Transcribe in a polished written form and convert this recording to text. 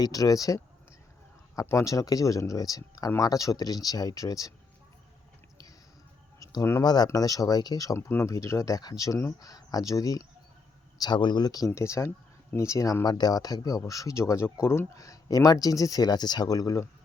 Height রয়েছে আর 55 KG ওজন রয়েছে, আর মাটা 36 ইঞ্চি হাইট রয়েছে। ধন্যবাদ আপনাদের সবাইকে সম্পূর্ণ ভিডিওটা দেখার জন্য। আর যদি ছাগলগুলো কিনতে চান, নিচে নাম্বার দেওয়া থাকবে, অবশ্যই যোগাযোগ করুন। এমার্জেন্সি সেল আছে ছাগলগুলো।